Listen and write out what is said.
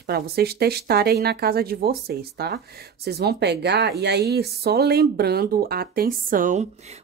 Pra vocês testarem aí na casa de vocês, tá? Vocês vão pegar e aí, só lembrando, atenção,